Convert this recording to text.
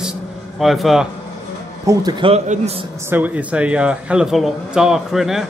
I've pulled the curtains so it is a hell of a lot darker in here.